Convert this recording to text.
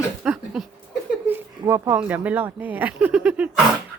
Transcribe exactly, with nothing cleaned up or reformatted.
วัวพองเดี๋ยวไม่รอดแน่